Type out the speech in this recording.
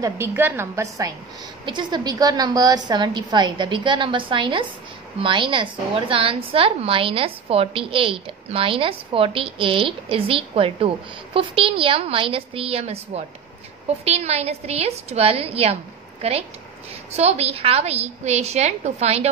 The bigger number sign. Which is the bigger number? 75. The bigger number sign is minus. So what is the answer? Minus 48. Minus 48 is equal to 15m minus 3m is what? 15 minus 3 is 12m. Correct? So we have an equation to find out.